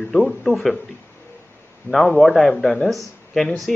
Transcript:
To 250. Now what I have done is, can you see?